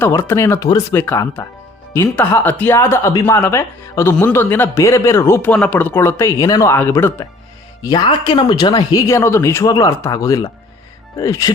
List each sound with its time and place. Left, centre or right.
0.0 s speech: centre